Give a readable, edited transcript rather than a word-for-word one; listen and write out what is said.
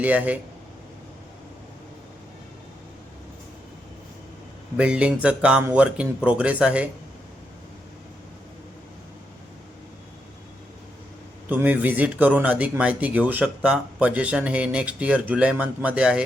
आहे. बिल्डिंगचं काम work in progress आहे. तुम्ही व्हिजिट करून अधिक माहिती घेऊ शकता. पजेशन हे नेक्स्ट इयर जुलै मंथमध्ये आहे.